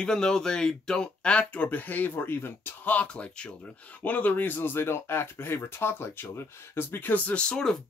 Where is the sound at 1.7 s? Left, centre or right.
Left.